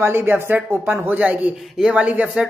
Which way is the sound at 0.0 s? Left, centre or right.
Right.